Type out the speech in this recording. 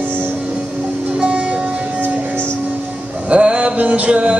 I've been driving.